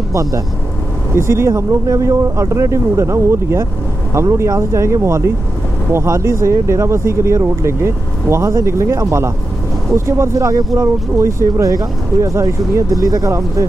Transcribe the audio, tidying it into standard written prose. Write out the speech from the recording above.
बंद है, इसीलिए हम लोग ने अभी जो अल्टरनेटिव रूट है ना वो लिया है। हम लोग यहाँ से जाएंगे मोहाली, मोहाली से डेराबस्सी के लिए रोड लेंगे, वहाँ से निकलेंगे अम्बाला, उसके बाद फिर आगे पूरा रोड वही सेम रहेगा, कोई ऐसा इशू नहीं है। दिल्ली तक आराम से।